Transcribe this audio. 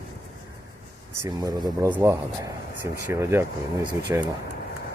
Всім миру, добра, злагоди. Всім щиро дякую. Ну і, звичайно,